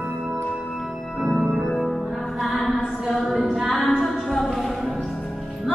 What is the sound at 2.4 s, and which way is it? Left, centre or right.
Music, centre.